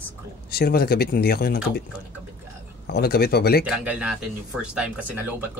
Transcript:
Screw. Sino ba nagkabit? Hindi ako yung nagkabit. Ikaw nagkabit, gago. Ako nagkabit pabalik. Tinanggal natin yung first time kasi nalobat ko.